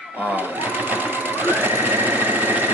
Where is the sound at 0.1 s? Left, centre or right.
Right.